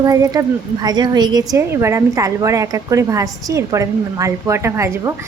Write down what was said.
ভাজাটা ভাজা হয়ে গেছে। এবার আমি তালবড়া এক এক করে ভাজছি। এরপর আমি মালপোয়াটা ভাজবো।